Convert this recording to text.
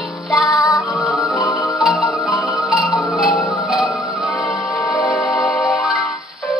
した。